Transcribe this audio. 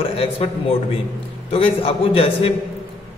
और expert mode भी। तो गाइस आपको जैसे